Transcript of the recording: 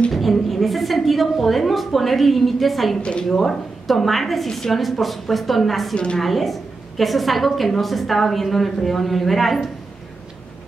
En ese sentido podemos poner límites al interior, tomar decisiones, por supuesto, nacionales, que eso es algo que no se estaba viendo en el periodo neoliberal.